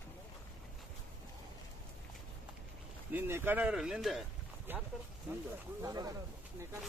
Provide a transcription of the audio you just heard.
ನಿನ್ನ ಕಡೆ ನಿಂದೆ.